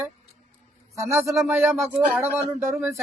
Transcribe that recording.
సన్నాసులమయ్యా, మాకు ఆడవాళ్ళు ఉంటారు, మేము.